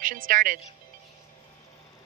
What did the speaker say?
Started.